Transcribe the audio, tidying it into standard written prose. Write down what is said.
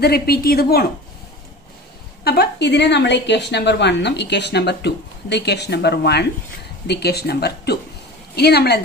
ഇത് റിപ്പീറ്റ് ചെയ്ത് പോണു. അപ്പൊ ഇതിനെ നമ്മൾ ഇക്വേഷൻ നമ്പർ 1-ഉം ഇക്വേഷൻ നമ്പർ 2, ഇത് ഇക്വേഷൻ നമ്പർ 1, ഇത് ഇക്വേഷൻ നമ്പർ 2. ഇനി നമ്മൾ എന്താ